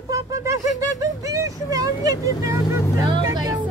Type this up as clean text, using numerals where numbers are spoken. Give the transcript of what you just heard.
Pra defender do bicho, meu gente, Deus do céu. Não, não é isso.